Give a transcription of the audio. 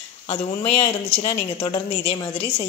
அது உண்மையாக இருந்துச்சுன்னா நீங்கள் தொடர்ந்து இதே மாதிரி செய்ய.